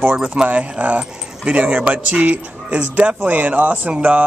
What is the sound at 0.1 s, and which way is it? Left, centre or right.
A man's voice, right.